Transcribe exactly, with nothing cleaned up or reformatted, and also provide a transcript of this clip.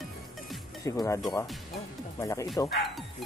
Sigurado ka? Malaki ito.